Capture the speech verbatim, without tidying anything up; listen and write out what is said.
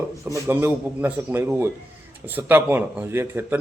તમે ગમે એવું ફૂગનાશક માર્યું હોય છતાં પણ જે ખેતર.